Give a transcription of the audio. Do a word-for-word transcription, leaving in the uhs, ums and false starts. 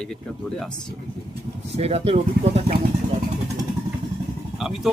Private car ধরে আসছে ওদিকে। সেই রাতের অভিজ্ঞতা কেমন ছিল আপনাদের? আমি তো।